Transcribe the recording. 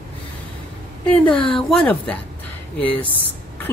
And one of that is